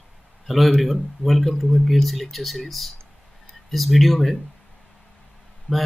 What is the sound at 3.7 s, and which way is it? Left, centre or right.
Speech, centre.